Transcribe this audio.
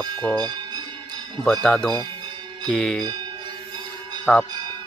आपको बता दूं कि आप।